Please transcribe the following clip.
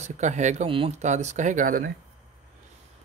Você carrega uma que tá descarregada, né?